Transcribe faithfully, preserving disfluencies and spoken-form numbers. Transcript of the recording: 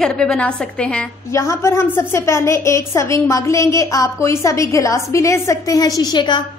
घर पे बना सकते हैं। यहाँ पर हम सबसे पहले एक सर्विंग मग लेंगे, आप कोई सा भी गिलास भी ले सकते हैं शीशे का।